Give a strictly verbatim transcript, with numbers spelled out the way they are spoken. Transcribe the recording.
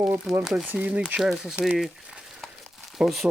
Плантаційний чай зі своєю.